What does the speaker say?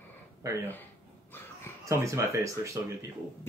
Or, you know, tell me to my face they're still good people.